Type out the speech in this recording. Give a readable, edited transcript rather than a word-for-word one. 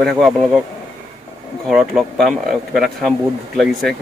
গৈ থাকোঁ, আপোনালোকক ঘৰত লগ পাম আৰু কিবা এটা খাম, বহুত ভোক লাগিছে।